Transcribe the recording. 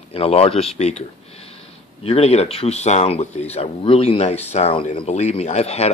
and a larger speaker. You're going to get a true sound with these, a really nice sound. And believe me, I've had